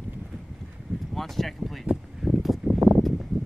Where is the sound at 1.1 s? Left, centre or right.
Centre.